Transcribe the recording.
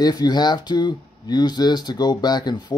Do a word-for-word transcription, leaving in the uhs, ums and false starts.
If you have to, use this to go back and forth.